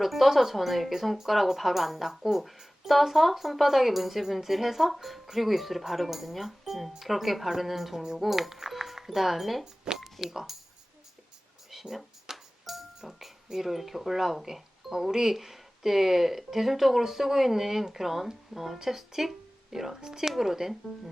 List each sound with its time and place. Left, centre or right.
0.0 s speech: centre
10.0 s music: centre
10.3 s speech: centre
11.7 s a sound: centre
12.3 s music: centre
13.0 s speech: centre